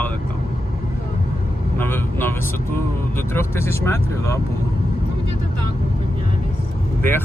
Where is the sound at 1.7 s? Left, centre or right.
Centre.